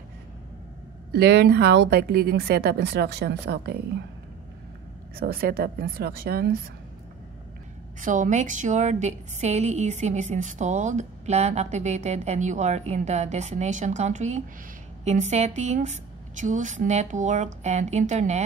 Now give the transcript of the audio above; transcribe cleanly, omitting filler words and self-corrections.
Learn how by clicking setup instructions. Okay. So setup instructions. So make sure the Saily eSIM is installed, plan activated, and you are in the destination country. In settings, choose network and internet.